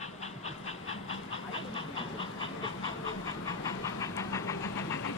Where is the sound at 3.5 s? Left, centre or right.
Centre.